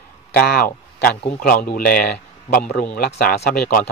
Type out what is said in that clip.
9. การคุ้มครองดูแลบำรุงรักษาทรัพยากรธรรม